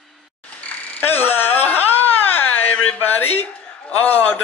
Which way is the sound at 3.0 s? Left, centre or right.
Left.